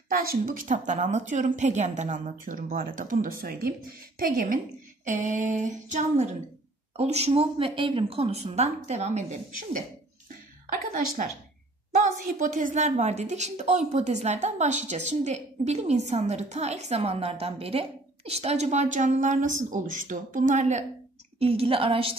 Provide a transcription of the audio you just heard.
Ben şimdi bu kitaptan anlatıyorum. Pegem'den anlatıyorum bu arada. Bunu da söyleyeyim. Pegem'in canlıların oluşumu ve evrim konusundan devam edelim. Şimdi arkadaşlar bazı hipotezler var dedik. Şimdi o hipotezlerden başlayacağız. Şimdi bilim insanları ta ilk zamanlardan beri işte acaba canlılar nasıl oluştu? Bunlarla ilgili araştırmalar